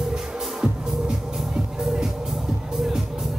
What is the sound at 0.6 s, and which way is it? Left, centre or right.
Music, right.